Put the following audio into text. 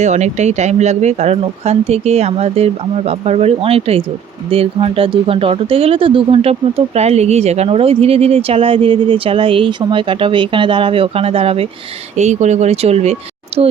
অনেকটাই টাইম লাগবে, কারণ ওখান থেকে আমার বাবার বাড়ি অনেকটাই দূর, 1.5 ঘন্টা 2 ঘন্টা। অটোতে গেলে তো 2 ঘন্টার মতো প্রায় লেগেই যায়, কারণ ওরা ওই ধীরে ধীরে চালায়, ধীরে ধীরে চালায়, এই সময় কাটাবে, এখানে দাঁড়াবে, ওখানে দাঁড়াবে, এই করে করে চলবে। তো।